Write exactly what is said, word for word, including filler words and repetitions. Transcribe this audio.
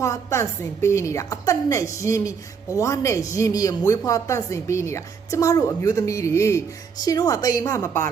ွားတန့်စင်ပေးနေတာအသက်နဲ့ရင်းပြီးဘဝနဲ့ရင်းပြီးမွေးဖွားတန့်စင်ပေးနေတာကျမတို့အမျိုးသမီးတွေရှင်တို့ကတိမ်မမပါ။